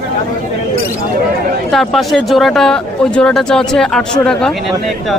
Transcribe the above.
তার পাশে জোড়াটা, ওই জোড়াটা চাওয়া হচ্ছে 800 টাকা।